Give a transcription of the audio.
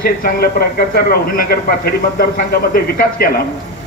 चांगल्या प्रकारचा राहुरीनगर पाथर्डी मतदारसंघामध्ये विकास केला.